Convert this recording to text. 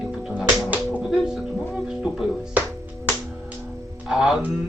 Якби то наш народ пробудився, то би ми вступилися. А